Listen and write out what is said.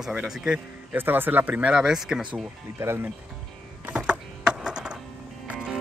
A ver, así que esta va a ser la primera vez que me subo, literalmente.